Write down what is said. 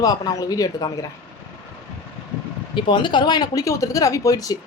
அப்போ நான் உங்களுக்கு வீடியோ எடுத்து காமிக்கிறேன். இப்போ வந்து கருவாயனை குளிக்க ஊற்றுறதுக்கு ரவி போயிடுச்சு.